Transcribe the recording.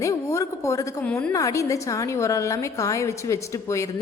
ஊருக்கு போகிறதுக்கு முன்னாடி இந்த சாணி உரம் எல்லாமே காய வச்சு வச்சுட்டு போயிருந்தேன்.